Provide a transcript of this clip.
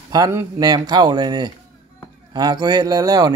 ພັນແໜມເຂົ້າເລີຍນີ້ ຫາກໍເຮັດແລ້ວໆ.